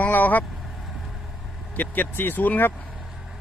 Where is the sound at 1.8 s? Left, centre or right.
Left.